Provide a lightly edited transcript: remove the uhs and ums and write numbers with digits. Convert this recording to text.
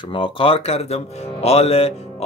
شما کار کردم. حال.